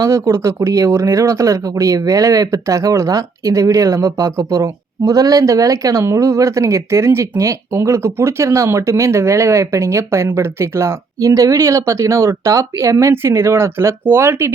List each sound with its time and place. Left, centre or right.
0.0 s speech: right